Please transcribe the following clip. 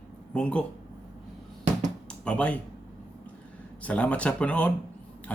Munggo. Bye-bye. Salamat sa panood.